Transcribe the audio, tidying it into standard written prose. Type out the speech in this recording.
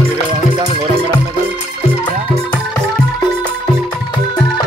Direwangi Kang, rame-rame Kang. Ya.